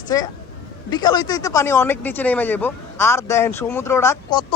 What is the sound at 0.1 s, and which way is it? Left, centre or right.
Speech, centre.